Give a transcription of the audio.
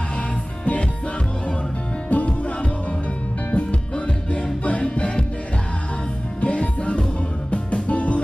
Que es amor, puro amor. Con el tiempo entenderás que es amor, puro.